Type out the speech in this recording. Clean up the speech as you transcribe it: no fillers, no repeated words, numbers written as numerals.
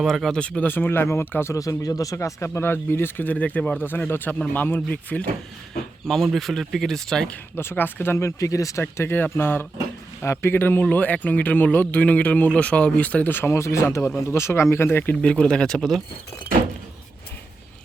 বারাকাতুহু। সুপ্রিয় দর্শক মণ্ডলী, আমি মোহাম্মদ কাউসার হোসেন বিজয়। দর্শক, আজকে আপনারা ভিডিও স্ক্রিনে যেটা দেখতে পারতেছেন এটা হচ্ছে আপনার Mamun brickfield, Mamun ব্রিকফিল্ডের picket strike. দর্শক, আজকে জানবেন পিকেট স্ট্রাইক থেকে আপনার পিকেটের মূল্য, ১ নং ইটের মূল্য, ২ নং ইটের মূল্য সহ বিস্তারিত সমস্ত কিছু জানতে পারবেন। তো দর্শক, আমি এখান থেকে একটি বের করে দেখাচ্ছি আপনাদের।